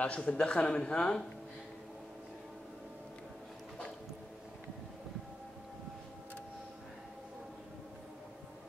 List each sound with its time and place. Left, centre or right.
0.0 s a man's voice: left